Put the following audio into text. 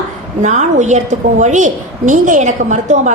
நான் உயர்த்துக்கும் வழி, நீங்கள் எனக்கு மருத்துவம்.